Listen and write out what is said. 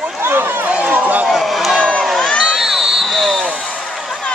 Oh, he dropped the ball. No.